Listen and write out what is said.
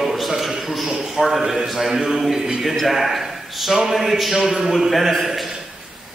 Were such a crucial part of it, because I knew if we did that, so many children would benefit.